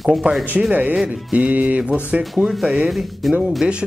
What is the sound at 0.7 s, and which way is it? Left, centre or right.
A man's voice, right.